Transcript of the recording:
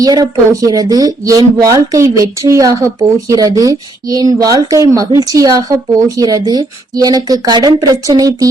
உயரப் போகிறது. என் வாழ்க்கை வெற்றியாக போகிறது. என் வாழ்க்கை மகிழ்ச்சியாக போகிறது. எனக்கு கடன் பிரச்சனை.